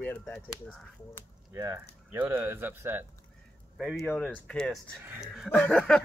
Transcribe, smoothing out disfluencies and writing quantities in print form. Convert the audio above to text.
We had a bad take of this before. Yeah, Yoda is upset. Baby Yoda is pissed.